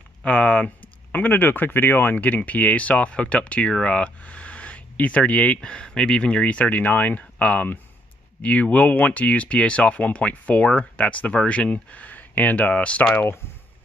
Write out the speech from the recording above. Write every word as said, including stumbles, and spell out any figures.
Uh, I'm gonna do a quick video on getting P A Soft hooked up to your uh, E thirty-eight, maybe even your E thirty-nine. Um, you will want to use P A Soft one point four. That's the version and uh, style.